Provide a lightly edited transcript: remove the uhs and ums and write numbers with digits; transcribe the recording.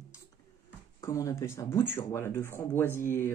Comment on appelle ça? Bouture, voilà, de framboisier.